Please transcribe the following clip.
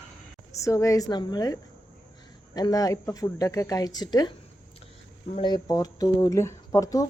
So guys, നമ്മൾ എന്താ ഇപ്പം ഫുഡൊക്കെ കഴിച്ചിട്ട് നമ്മൾ പുറത്തു.